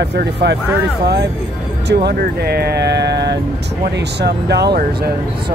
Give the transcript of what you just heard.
35, 35, 220 some dollars. And so.